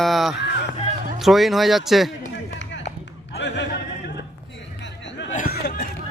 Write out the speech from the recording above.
Throw in হয়ে যাচ্ছে।